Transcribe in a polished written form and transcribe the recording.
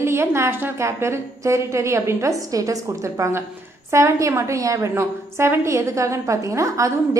டெல்லியை national capital territory அப்படின்ற status கொடுத்துருப்பாங்க. 70 மட்டும் ஏன் விடணும்? 70 எதுக்காகன்னு பார்த்தீங்கன்னா அதுவும்.